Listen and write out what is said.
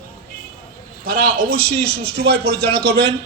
তারা অবশ্যই সুষ্ঠুভাবে পরিচালনা করবেন।